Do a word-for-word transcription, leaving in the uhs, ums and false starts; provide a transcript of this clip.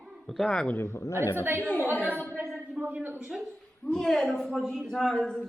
No tak, będzie. No nie no. Ale co, dajemy mu od razu prezent i możemy usiąść? Nie, no wchodzi, za,